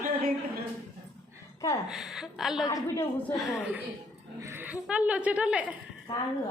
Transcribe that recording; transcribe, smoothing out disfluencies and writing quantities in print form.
కదా. అల్లు ఆడబిడ్డ కూర్చోపో. వాళ్ళు వచ్చేటోళ్ళే. కాదు.